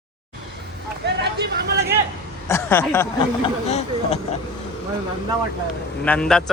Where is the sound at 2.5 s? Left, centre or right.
Centre.